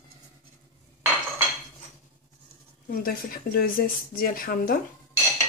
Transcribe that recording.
نضيف le zeste ديال الحامضه.